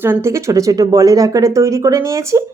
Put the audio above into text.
থেকে ছোট ছোট বলের আকারে তৈরি করে নিয়েছি।